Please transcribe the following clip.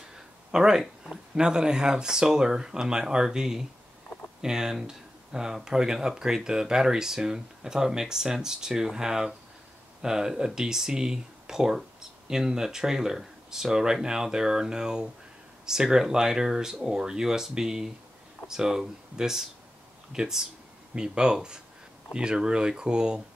All right, now that I have solar on my RV and probably going to upgrade the battery soon, I thought it makes sense to have a DC port in the trailer. So right now there are no cigarette lighters or USB, so this gets me both. These are really cool.